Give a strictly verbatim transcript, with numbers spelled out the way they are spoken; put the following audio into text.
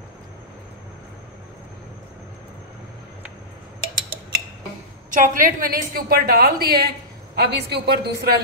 Chocolate मैंने इसके ऊपर डाल दिया है। अब इसके ऊपर दूसरा।